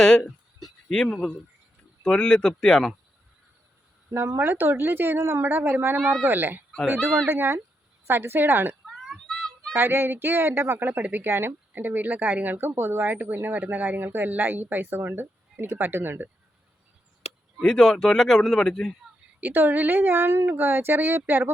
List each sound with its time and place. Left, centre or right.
0.0 s speech: centre
4.4 s a woman's voice: right
9.0 s child singing: centre
9.7 s a woman's voice: right
17.6 s speech: centre
19.4 s speech: right